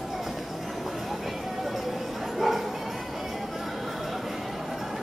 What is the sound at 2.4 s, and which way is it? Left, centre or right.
Bow-wow, centre.